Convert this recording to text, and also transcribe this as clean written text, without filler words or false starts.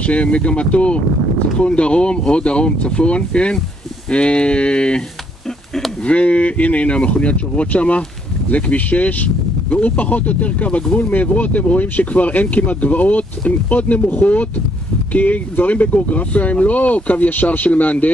שמגמתו צפון דרום או דרום צפון, כן? והנה המכוניות שעוברות שמה, זה כביש 6, והוא פחות או יותר קו הגבול. מעברו אתם רואים שכבר אין כמעט גבעות, הן מאוד נמוכות, כי דברים בגיאוגרפיה הם לא קו ישר של מהנדס.